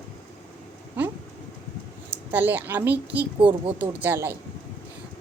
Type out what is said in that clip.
হুম, তাহলে আমি কি করব তোর জ্বালায়?